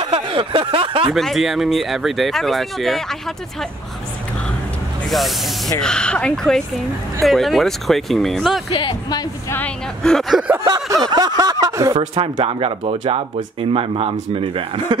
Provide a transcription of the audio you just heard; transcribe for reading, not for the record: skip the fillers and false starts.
You've been DMing me every day for the last year? Every single day, I had to tell. Oh my god. I got in here. I'm quaking. Wait, let me Look. What does quaking mean? Shit, my vagina. The first time Dom got a blowjob was in my mom's minivan.